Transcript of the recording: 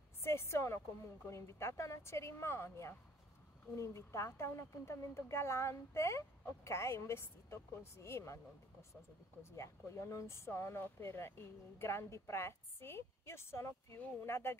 Se sono comunque un'invitata a una cerimonia, un'invitata a un appuntamento galante, ok, un vestito così, ma non più costoso di così, ecco, io non sono per i grandi prezzi, io sono più una da